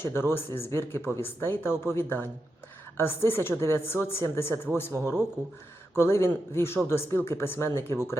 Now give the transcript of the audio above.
Дорослі збірки повістей та оповідань. А з 1978 року, коли він війшов до Спілки письменників України,